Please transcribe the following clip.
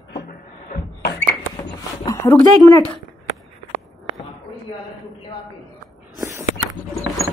रुक जा एक मिनट।